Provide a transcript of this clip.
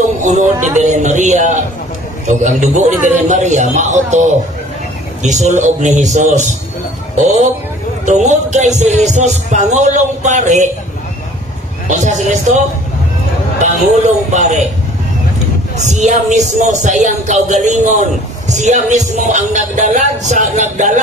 Unod ni Birhen Maria ug ang dugo ni Birhen Maria mao to gisulob ni Hesus. O tungod kay si Hesus pangulong pare, unsa si Kristo? Pangulong pare. Siya mismo sa iyang kaugalingon, siya mismo ang nagdala.